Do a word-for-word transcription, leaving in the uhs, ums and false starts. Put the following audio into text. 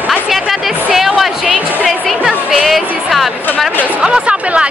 Assim, agradeceu a gente trezentas vezes, sabe? Foi maravilhoso. Vou mostrar o Bin Laden.